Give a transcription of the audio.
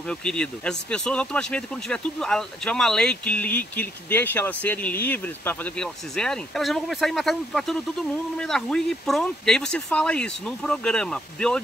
Meu querido. Essas pessoas automaticamente, quando tiver tudo, tiver uma lei que deixa elas serem livres para fazer o que elas quiserem, elas já vão começar a ir matando todo mundo no meio da rua e pronto. E aí você fala isso num programa de